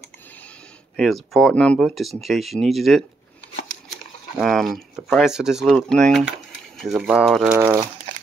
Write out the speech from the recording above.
Here's the part number, just in case you needed it. The price of this little thing is about